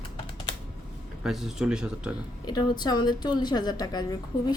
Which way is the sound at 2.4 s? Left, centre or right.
Centre.